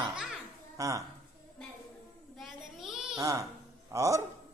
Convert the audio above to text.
हाँ। बैंगनी। हाँ, और?